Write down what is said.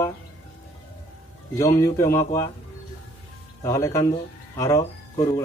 ᱡᱚᱢ ᱧᱩ ᱯᱮ ᱮᱢᱟ ᱠᱚᱣᱟ, ᱛᱟᱦᱚᱞᱮ ᱠᱷᱟᱱ ᱫᱚ ᱟᱨᱦᱚᱸ ᱠᱚ ᱨᱩᱣᱟᱹᱲᱟ᱾